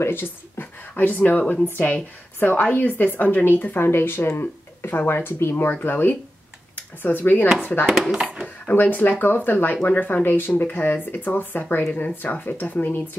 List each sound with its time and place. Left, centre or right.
0.0 s a woman's voice: left
3.8 s a woman's voice: left
7.8 s speech: centre
8.6 s a woman's voice: left